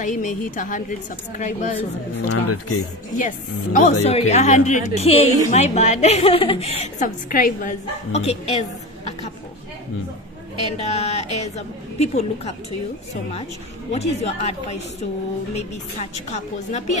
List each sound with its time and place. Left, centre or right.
0.0 s a woman's voice: left
2.2 s speech: left
3.2 s a woman's voice: left
10.8 s a woman's voice: left
13.9 s a woman's voice: left